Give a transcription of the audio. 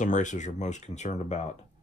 Some racers are most concerned about.